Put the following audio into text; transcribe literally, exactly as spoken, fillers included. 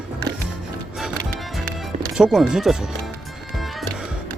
조건은 진짜 좋아.